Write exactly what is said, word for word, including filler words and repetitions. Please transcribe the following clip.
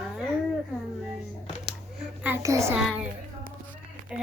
Arkadaşlar.